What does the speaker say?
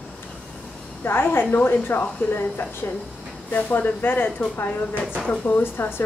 The eye had no intraocular infection. Therefore, the vet at Toa Payoh Vets proposed